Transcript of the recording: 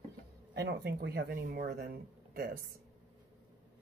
I don't think we have any more than this.